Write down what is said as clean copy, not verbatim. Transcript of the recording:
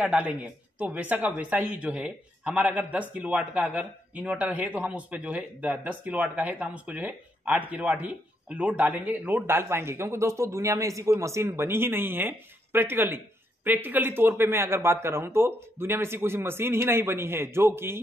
डालेंगे तो वैसा का वैसा ही जो है हमारा अगर 10 किलोवाट का अगर इन्वर्टर है तो हम उस पर जो है 10 किलोवाट का है तो हम उसको जो है 8 किलोवाट ही लोड डालेंगे, लोड डाल पाएंगे। क्योंकि दोस्तों दुनिया में ऐसी कोई मशीन बनी ही नहीं है। प्रैक्टिकली तौर पे मैं अगर बात कर रहा हूं तो दुनिया में ऐसी कोई मशीन ही नहीं बनी है जो कि।